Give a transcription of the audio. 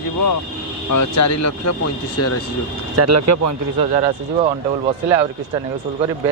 ଯିବ 4,35,000 ଆସିଯିବ। 4,35,000 ଆସିଯିବ। ଅନ୍ ଟେବୁଲ୍ ବସିଲେ ଆହୁରି କିଛିଟା ନେଗୋସିଏବଲ୍ କରି।